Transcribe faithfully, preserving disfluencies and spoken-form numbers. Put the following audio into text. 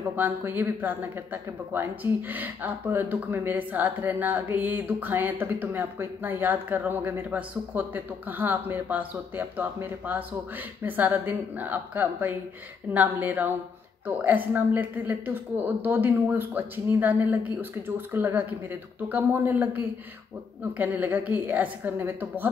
भगवान को ये भी प्रार्थना करता कि भगवान जी आप दुख में मेरे साथ रहना, अगर ये दुख आए हैं तभी तो मैं आपको इतना याद कर रहा हूँ, अगर मेरे पास सुख होते तो कहाँ आप मेरे पास होते, अब तो आप मेरे पास हो, मैं सारा दिन आपका भाई नाम ले रहा हूँ। तो ऐसे नाम लेते लेते उसको दो दिन हुए, उसको अच्छी नींद आने लगी। उसके जो उसको लगा कि मेरे दुख तो कम होने लगे, वो कहने लगा कि ऐसे करने में तो बहुत।